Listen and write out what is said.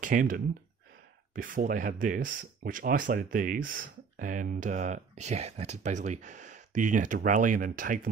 Camden before they had this, which isolated these, and yeah, they had to basically, the Union had to rally and then take them.